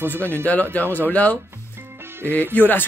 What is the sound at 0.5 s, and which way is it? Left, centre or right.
Speech, left.